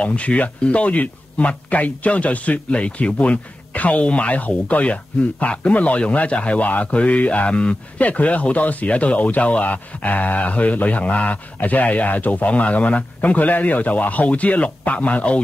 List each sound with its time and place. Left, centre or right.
0.0 s speech: left